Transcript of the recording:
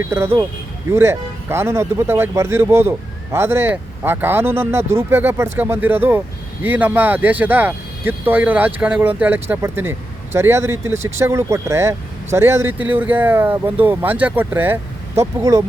ಇಟ್ಟಿರೋದು ಇವರೇ. ಕಾನೂನು ಅದ್ಭುತವಾಗಿ ಬರೆದಿರ್ಬೋದು, ಆದರೆ ಆ ಕಾನೂನನ್ನು ದುರುಪಯೋಗ ಪಡಿಸ್ಕೊಂಬಂದಿರೋದು ಈ ನಮ್ಮ ದೇಶದ ಕಿತ್ತೋಗಿರೋ ರಾಜಕಾರಣಿಗಳು ಅಂತ ಹೇಳಕ್ಕೆ ಇಷ್ಟಪಡ್ತೀನಿ. ಸರಿಯಾದ ರೀತಿಯಲ್ಲಿ ಶಿಕ್ಷೆಗಳು ಕೊಟ್ಟರೆ, ಸರಿಯಾದ ರೀತಿಯಲ್ಲಿ ಇವ್ರಿಗೆ ಒಂದು ಮಾಂಜ ಕೊಟ್ಟರೆ ತಪ್ಪುಗಳು.